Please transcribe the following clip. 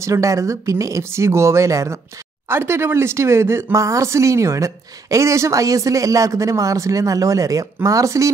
കളിച്ചിട്ടുണ്ടായിരുന്നത് പിന്നെ FC ഗോവയിലായിരുന്നു. അടുത്തായിട്ട് നമ്മൾ ലിസ്റ്റ് വരുന്നത് മാർസലീനോ ആണ്. ഏകദേശം ISL എല്ലാവർക്കും തന്നെ മാർസലീനോ നല്ലപോലെ അറിയാം. മാർസലീനോ.